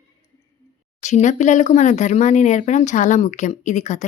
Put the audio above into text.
చిన్నపిల్లలకు మన ధర్మాన్ని నేర్పడం చాలా ముఖ్యం. ఇది కథ.